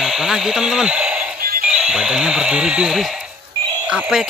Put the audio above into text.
Apalagi teman-teman? Badannya berduri-duri. Apa ya?